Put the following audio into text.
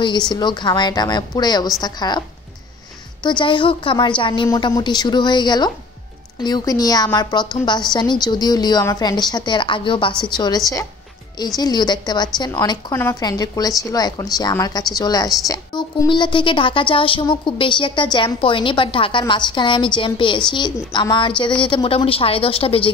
হয়ে গেছিলো, ঘামায় টামায় পুরাই অবস্থা খারাপ। তো যাই হোক, আমার জার্নি মোটামুটি শুরু হয়ে গেল। লিউকে নিয়ে আমার প্রথম বাস জার্নি, যদিও লিও আমার ফ্রেন্ডের সাথে এর আগেও বাসে চড়েছে। এই যে লিও দেখতে পাচ্ছেন, অনেকক্ষণ আমার ফ্রেন্ডের কোলে ছিল, এখন সে আমার কাছে চলে আসছে। তো কুমিল্লা থেকে ঢাকা যাওয়ার সময় খুব বেশি একটা জ্যাম পড়েনি, বাট ঢাকার মাঝখানে আমি জ্যাম পেয়েছি। আমার যেতে যেতে মোটামুটি 10:30 বেজে।